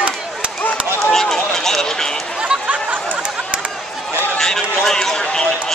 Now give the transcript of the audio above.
Michael Kowalsko. Gain of 3 yards on the play.